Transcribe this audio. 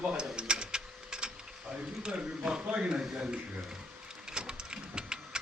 Bakacağım. Aygül de bir bakla yine gelmiş ya.